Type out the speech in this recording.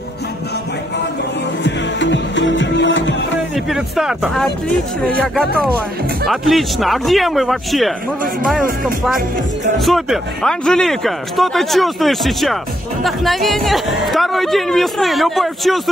Настроение перед стартом. Отлично, я готова. Отлично. А где мы вообще? Мы в Измайловском парке. Супер. Анжелика, что ты чувствуешь сейчас? Вдохновение. Второй день весны. Любовь чувствуешь?